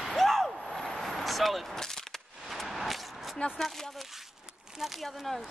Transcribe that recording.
Woo! Solid. Now snap the other nose.